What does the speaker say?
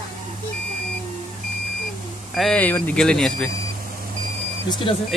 এই এবার গেলে নিয়ে আসবে। বিস্কিট আছে।